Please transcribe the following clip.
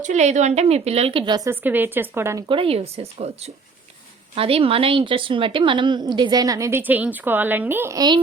లేదు అంటే మీ పిల్లలకి డ్రెస్సెస్కి వేర్ చేసుకోవడానికి కూడా యూస్ చేసుకోవచ్చు. అది మన ఇంట్రెస్ట్ని బట్టి మనం డిజైన్ అనేది చేయించుకోవాలండి. అండ్.